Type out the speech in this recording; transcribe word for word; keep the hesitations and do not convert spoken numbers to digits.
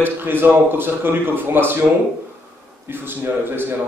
Être présent, comme c'est reconnu comme formation, il faut signaler, vous avez signalé.